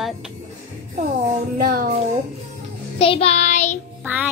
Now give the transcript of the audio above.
Oh no. Say bye. Bye.